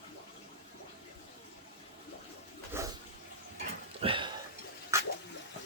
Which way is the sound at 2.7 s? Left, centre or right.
Centre.